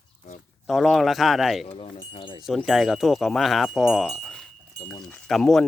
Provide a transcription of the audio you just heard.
ครับ ต่อรองราคาได้ ต่อรองราคาได้ สนใจก็โทรเข้ามาหาพ่อ กระมวล กำมวล